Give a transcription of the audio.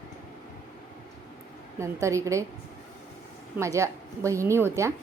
नंतर इकडे माझ्या बहिणी होत्या.